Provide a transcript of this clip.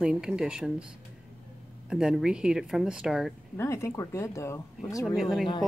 Clean conditions, and then reheat it from the start. No, I think we're good though. Looks really nice.